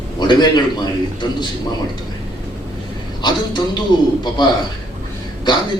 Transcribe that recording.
ಒಡವೆಗಳು ಮಾರಿ ತಂದು ಸಿನಿಮಾ ಮಾಡ್ತಾರೆ. ಅದನ್ನು ತಂದು ಪಾಪ ಗಾಂಧಿ.